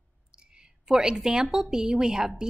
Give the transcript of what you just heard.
For example B, we have b